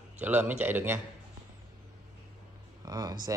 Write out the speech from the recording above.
Trở lên mới chạy được nha. Xe.